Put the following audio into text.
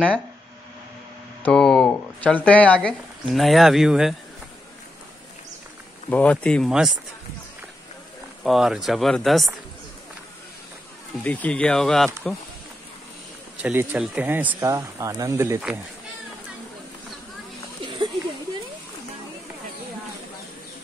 है। तो चलते हैं आगे। नया व्यू है, बहुत ही मस्त और ज़बरदस्त, दिख ही गया होगा आपको। चलिए चलते हैं, इसका आनंद लेते हैं।